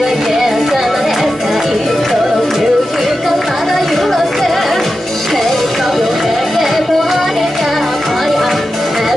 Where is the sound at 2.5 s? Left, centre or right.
Centre.